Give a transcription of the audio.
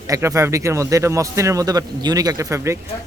একটা ফ্যাব্রিকের মধ্যে, এটা মসলিনের মধ্যে, বাট ইউনিক একটা ফ্যাব্রিক।